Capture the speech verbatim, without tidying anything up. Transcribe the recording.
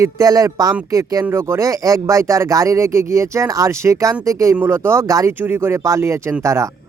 তেলের পাম্পকে কেন্দ্র করে এক ভাই তার গাড়ি রেখে গিয়েছেন, আর সেখান থেকেই মূলত গাড়ি চুরি করে পালিয়েছেন তারা।